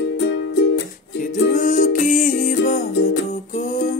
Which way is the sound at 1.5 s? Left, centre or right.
Left.